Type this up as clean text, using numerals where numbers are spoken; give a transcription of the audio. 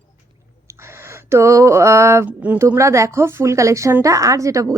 তো তোমরা দেখো ফুল কালেকশানটা। আর যেটা